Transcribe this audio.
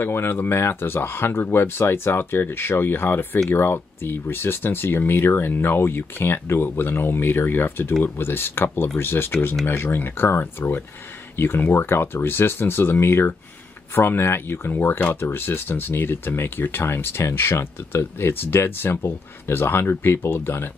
I go into the math, there's 100 websites out there that show you how to figure out the resistance of your meter, and no, you can't do it with an ohmmeter. You have to do it with a couple of resistors and measuring the current through it. You can work out the resistance of the meter. From that, you can work out the resistance needed to make your times 10 shunt. It's dead simple. There's 100 people have done it.